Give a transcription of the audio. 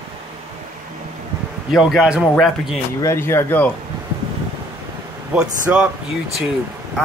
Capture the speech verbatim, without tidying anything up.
Yo, guys, I'm gonna rap again. You ready? Here I go. What's up, YouTube?